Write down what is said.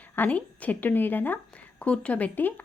అని చెట్టు నీడన కూర్చోబెట్టి.